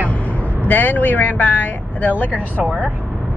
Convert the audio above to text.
Then we ran by the liquor store.